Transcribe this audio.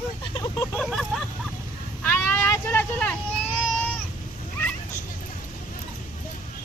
আয় আয় আয়, চলে আয়, চলে আয়।